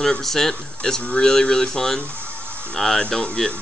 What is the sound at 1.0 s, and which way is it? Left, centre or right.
Speech, left.